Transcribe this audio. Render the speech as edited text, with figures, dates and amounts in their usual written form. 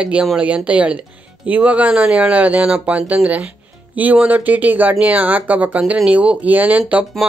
Game ಒಳಗೆ ಅಂತ ಹೇಳಿದೆ. ಇವಾಗ ನಾನು ಹೇಳೋದೇನಪ್ಪ ಅಂತಂದರೆ, ಈ ಒಂದು TT ಗಾಡಿನ ಹಾಕಬೇಕಂದ್ರೆ ನೀವು ಏನೇನು ತಪ್ಪು.